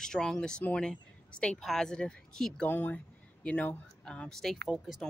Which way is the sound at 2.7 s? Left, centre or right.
Left.